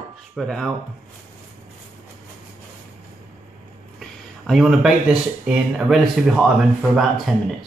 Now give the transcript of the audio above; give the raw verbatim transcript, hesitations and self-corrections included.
Spread it out. And you wanna bake this in a relatively hot oven for about ten minutes.